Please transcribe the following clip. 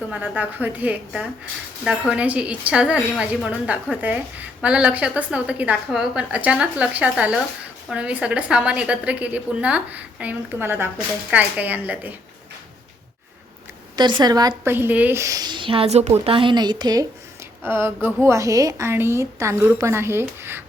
तुम्हाला दाखवते एकदा, दाखवण्याची इच्छा झाली माझी म्हणून दाखवत आहे. मला लक्षातच नव्हतं की दाखवावं, पण अचानक लक्षात आलं म्हणून मी सगळं सामान एकत्र केली पुन्हा आणि मग तुम्हाला दाखवत आहे काय काय आणलं ते. तर सर्वात पहिले ह्या जो पोता आहे ना, इथे गहू आहे आणि तांदूळ पण आहे.